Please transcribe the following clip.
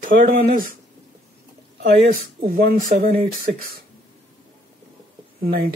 Third one is IS 1786.